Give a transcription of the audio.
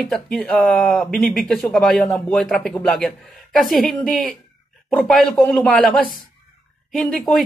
At binibigkas yung kabayan ng Buhay Trapiko Vlogger. Kasi hindi profile ko ang lumalabas. Hindi ko.